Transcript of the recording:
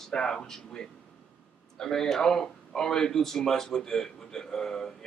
Style, what you with? I mean, I don't really do too much with the.